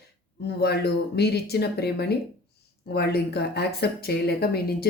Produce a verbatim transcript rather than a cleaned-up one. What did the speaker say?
వాళ్ళు మీరిచ్చిన ప్రేమని వాళ్ళు ఇంకా యాక్సెప్ట్ చేయలేక మీ నుంచి.